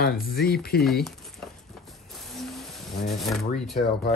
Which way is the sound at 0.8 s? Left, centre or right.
Centre.